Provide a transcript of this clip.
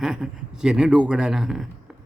เขียนหื้อดูก็ได้นะ